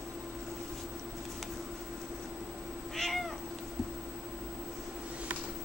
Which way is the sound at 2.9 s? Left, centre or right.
Centre.